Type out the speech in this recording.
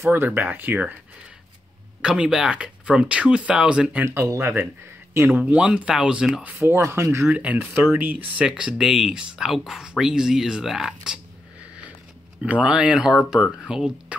Further back here, coming back from 2011 in 1,436 days. How crazy is that? Brian Harper, old